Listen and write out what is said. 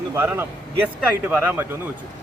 വരണം, ഗസ്റ്റ് ആയിട്ട് വരാൻ പറ്റുമെന്ന് ചോദിച്ചു.